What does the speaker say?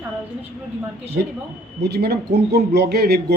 তারা ওই জন্য সেগুলো ডিমার্কেশন এবং বলছি ম্যাডাম, কোন কোন ব্লকে?